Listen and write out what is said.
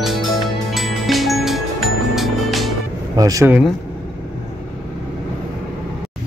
Başa ne?